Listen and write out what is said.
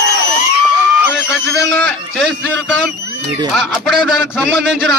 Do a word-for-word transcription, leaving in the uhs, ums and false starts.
అది ఖచ్చితంగా చేసి తీరుతాం. ఆ- అప్పుడే దానికి సంబంధించిన.